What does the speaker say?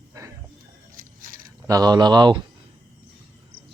লাগাও লাগাও।